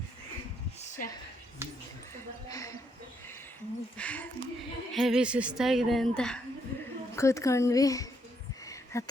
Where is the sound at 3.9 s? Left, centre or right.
Centre.